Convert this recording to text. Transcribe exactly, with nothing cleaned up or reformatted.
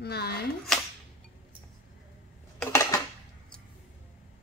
Nice.